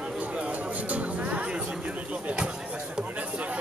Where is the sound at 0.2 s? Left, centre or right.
Right.